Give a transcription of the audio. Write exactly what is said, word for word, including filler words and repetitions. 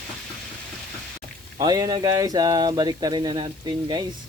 Ayan na guys, uh, baliktarin na natin guys.